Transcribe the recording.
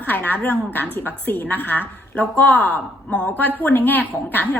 ใครนะเรื่องการฉีดวัคซีนนะคะ แล้วก็หมอก็พูดในแง่ของการที่